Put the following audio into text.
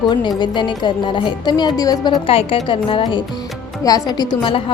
गोड नैवेद्याने करणार आहे. तर मी आज दिवसभरात काय काय करणार आहे यासाठी तुम्हाला हा.